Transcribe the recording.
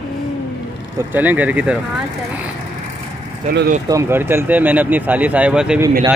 तो चलें घर की तरफ। हाँ चलो। चलो दोस्तों हम घर चलते हैं। मैंने अपनी साली साहिबा से भी मिला।